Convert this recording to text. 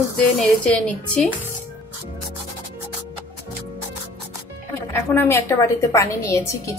দিয়ে নেড়ে চেড়ে নিচ্ছি। এখন আমি একটা বাটিতে পানি নিয়েছি।